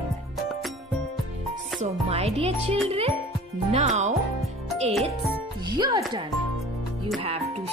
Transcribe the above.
So my dear children, now it's your turn. You have to